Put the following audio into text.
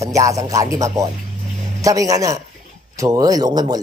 สัญญาสังขารขึ้นมาก่อน ถ้าไม่งั้นอ่ะ โถ่เอ้ยหลงกันหมด